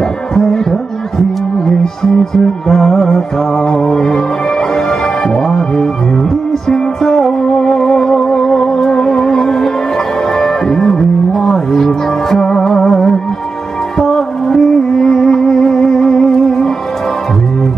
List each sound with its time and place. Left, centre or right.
0.3 s music: centre